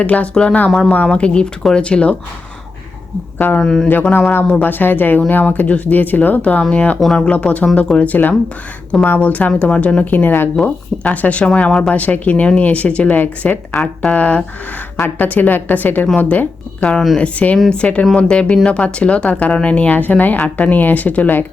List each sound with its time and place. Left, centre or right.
0.0 s a woman's voice: left
3.3 s speech: left
3.6 s speech: centre
3.8 s a woman's voice: left
7.0 s speech: centre
7.3 s a woman's voice: left
13.7 s speech: centre
14.2 s a woman's voice: left